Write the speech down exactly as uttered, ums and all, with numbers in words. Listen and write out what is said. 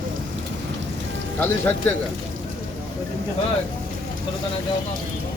খালি ষাট টাকা।